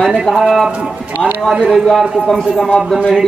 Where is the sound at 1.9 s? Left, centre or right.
Centre.